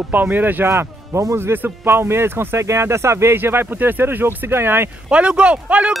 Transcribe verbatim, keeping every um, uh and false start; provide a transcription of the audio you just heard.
O Palmeiras já. Vamos ver se o Palmeiras consegue ganhar dessa vez. Já vai pro terceiro jogo se ganhar, hein? Olha o gol! Olha o